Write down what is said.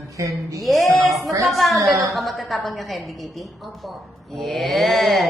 Candy sa mga friends niya. Magpapaganon ka, magtatapon ka candy, Katie? Opo. Yes.